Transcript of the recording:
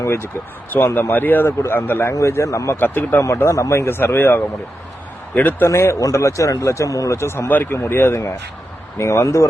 லாங்குவேஜுக்கு. So அந்த மரியாதை கொடு, அந்த லாங்குவேஜை நம்ம கற்றுக்கிட்டா மட்டும் தான் நம்ம இங்கே சர்வே ஆக முடியும். எடுத்தனே 1.5 லட்சம், 2 லட்சம், 3 லட்சம் சம்பாதிக்க முடியாதுங்க. நீங்கள் வந்து ஒரு